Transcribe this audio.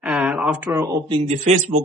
And after opening the Facebook,